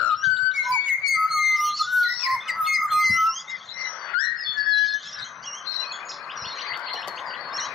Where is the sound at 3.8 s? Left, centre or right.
Centre.